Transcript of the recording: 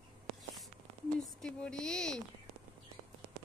মিষ্টি পরি।